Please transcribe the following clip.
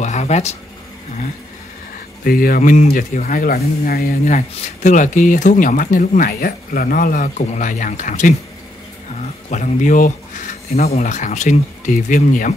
Harvest. Đó. Thì mình giới thiệu hai cái loại này như này, tức là cái thuốc nhỏ mắt như lúc nãy á, là nó là cũng là dạng kháng sinh đó, của thằng Bio, thì nó cũng là kháng sinh trị viêm nhiễm.